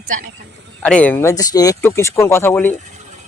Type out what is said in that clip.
যান এখান থেকে। আরে জাস্ট একটু কিছুক্ষণ কথা বলি।